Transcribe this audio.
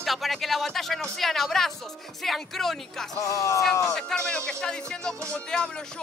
Para que la batalla no sean abrazos, sean crónicas, sean contestarme lo que está diciendo como te hablo yo.